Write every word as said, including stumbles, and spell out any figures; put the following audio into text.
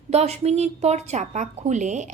দশ মিনিট পর চাপা খুলে।